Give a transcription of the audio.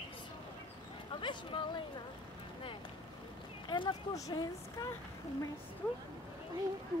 A veš, Malena? Ne. Ena tako ženska v mestu, a je.